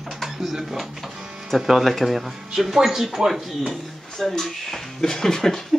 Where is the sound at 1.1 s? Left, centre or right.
Right.